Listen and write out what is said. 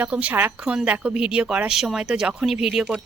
এরকম সারাক্ষণ দেখো ভিডিও করার সময় তো যখনই ভিডিও করতে।